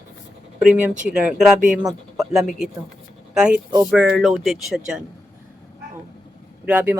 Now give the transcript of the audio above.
Premium chiller. Grabe maglamig ito. Kahit overloaded siya dyan. Oh. Grabe.